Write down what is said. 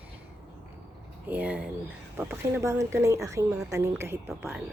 Ayan. Papakinabangan ko na yung aking mga tanim kahit papaano.